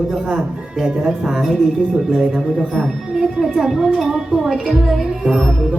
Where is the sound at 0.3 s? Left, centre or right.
Centre.